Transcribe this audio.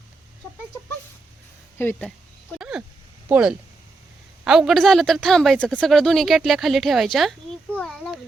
चप्पल चप्पल. हे विताय हां पोळल. अवघड झालं तर थांबायचं का? सगळं दोन्ही कॅटल्या खाली ठेवायच्या. मी पोळायला लागलो.